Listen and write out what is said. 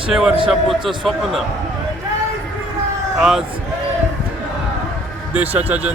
500 वर्षापूर्वीचं स्वप्न आज देशाच्या.